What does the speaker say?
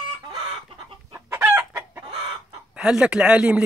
بحال داك العالم اللي.